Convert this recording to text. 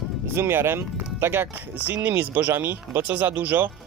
Z umiarem, tak jak z innymi zbożami, bo co za dużo,